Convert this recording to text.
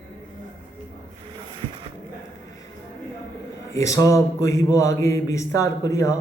এসব কহিব আগে বিস্তার করিয়া।